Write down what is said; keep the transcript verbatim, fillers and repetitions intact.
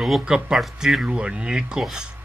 Provoca partirlo añicos.